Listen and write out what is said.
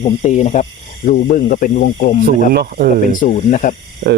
ผมตีนะครับ รูบึ้งก็เป็นวงกลม ศูนย์เนาะ ก็เป็นศูนย์นะครับ เออ